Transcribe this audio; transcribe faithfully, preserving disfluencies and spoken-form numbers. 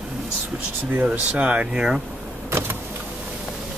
Switch to the other side here.